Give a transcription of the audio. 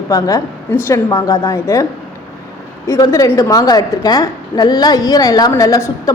விற்பாங்க. இன்ஸ்டன்ட் மாங்காய் தான் இது. இதுக்கு வந்து 2 மாங்காய் எடுத்திருக்கேன். நல்லா ஈரம் இல்லாமல் நல்லா சுத்தமாக.